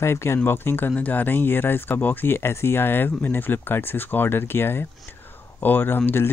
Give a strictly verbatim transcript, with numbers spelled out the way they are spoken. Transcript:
Five की unboxing करने जा रहे हैं। ये रहा इसका बॉक्स, ये ऐसे ही आया है, मैंने फ़्लिपकार्ट से इसको ऑर्डर किया है और हम जल्दी।